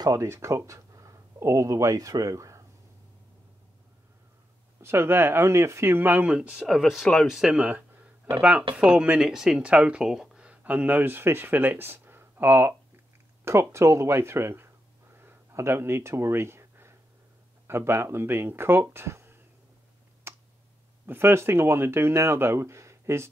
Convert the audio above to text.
Cod is cooked all the way through. So there, only a few moments of a slow simmer, about 4 minutes in total, and those fish fillets are cooked all the way through. I don't need to worry about them being cooked. The first thing I want to do now though is